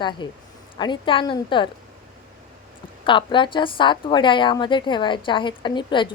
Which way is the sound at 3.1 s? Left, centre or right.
Left.